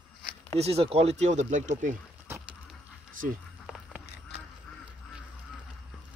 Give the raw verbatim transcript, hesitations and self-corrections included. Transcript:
This is the quality of the black topping. See.